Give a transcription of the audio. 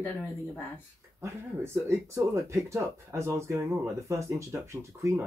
Don't know anything about. I don't know, it sort of like picked up as I was going on. Like the first introduction to Queen.